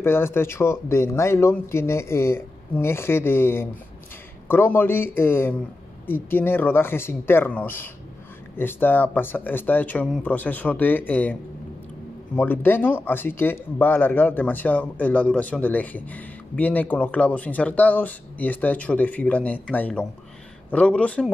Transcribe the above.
Pedal está hecho de nylon, tiene un eje de cromoly y tiene rodajes internos. Está hecho en un proceso de molibdeno, así que va a alargar demasiado la duración del eje. Viene con los clavos insertados y está hecho de fibra nylon. Rockbrusen.